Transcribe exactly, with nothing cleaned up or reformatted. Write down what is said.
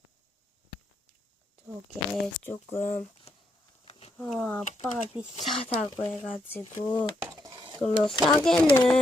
저게 조금 어, 아빠가 비싸다고 해가지고 별로 싸게는.